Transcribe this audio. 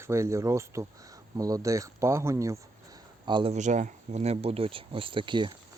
Хвилі росту молодих пагонів, але вже вони будуть ось такі.